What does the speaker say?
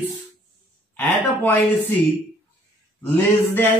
At a point C less than.